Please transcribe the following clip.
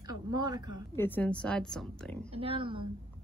Oh, Monica. It's inside something. An animal.